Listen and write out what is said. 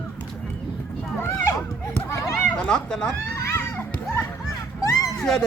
จะน็อตจะน็อต เชียร์